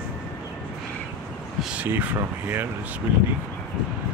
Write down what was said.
See from here this building.